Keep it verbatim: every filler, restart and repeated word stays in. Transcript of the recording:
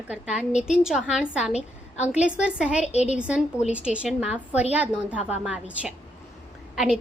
કરતા નીતિન ચૌહાણ સામે અંકલેશ્વર શહેર એ ડિવિઝન પોલીસ સ્ટેશનમાં ફરિયાદ નોંધાવવામાં આવી છે અને.